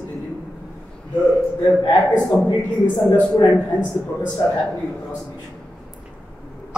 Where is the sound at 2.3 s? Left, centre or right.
Left.